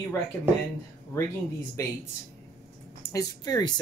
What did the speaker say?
We recommend rigging these baits. It's very simple.